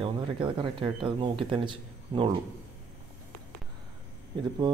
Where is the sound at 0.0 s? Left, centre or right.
Centre.